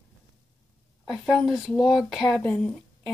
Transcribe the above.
I found this log cabin.